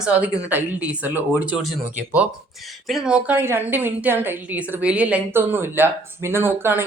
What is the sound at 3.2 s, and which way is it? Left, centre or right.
Speech, right.